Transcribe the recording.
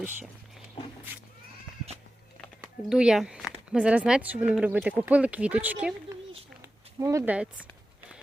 Ще. Йду я. Ми зараз, знаєте, що будемо робити? Купили квіточки. Молодець.